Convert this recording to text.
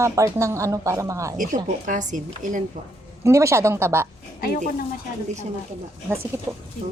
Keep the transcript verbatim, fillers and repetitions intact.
Part ng ano para makain siya. Ito po, kasim. Ilan po? Hindi masyadong taba. Ayoko nang masyadong Hindi siya taba. mataba. Ah, sige po.